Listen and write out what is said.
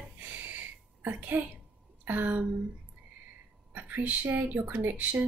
Okay. Appreciate your connection.